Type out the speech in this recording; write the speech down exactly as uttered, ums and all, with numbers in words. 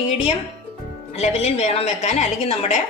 medium ലെവലിൽ വേണം വെക്കാൻ, അല്ലെങ്കിൽ നമ്മുടെ